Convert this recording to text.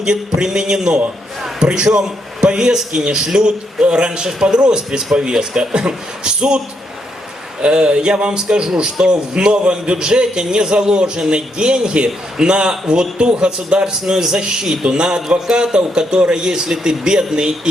Будет применено. Причем повестки не шлют, раньше ж под роспись повестка. В суд, я вам скажу, что в новом бюджете не заложены деньги на вот ту государственную защиту, на адвокатов, которые, если ты бедный.